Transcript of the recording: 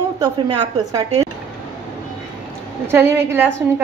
तो फिर मैं आपको इसका टेस्ट, तो चलिए मैं गिलास में निकाल।